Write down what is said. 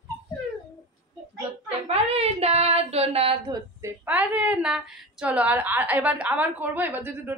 ধরতে পারে না ডোনা, ধরতে পারে না। চলো আর এবার আবার করবো। এবার যদি।